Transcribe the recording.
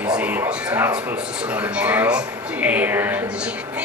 It's not supposed to snow tomorrow, and